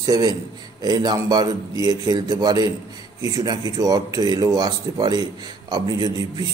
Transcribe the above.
7 এই নাম্বার দিয়ে খেলতে পারেন, কিছু না কিছু অর্থ এলেও আসতে পারে। আপনি যদি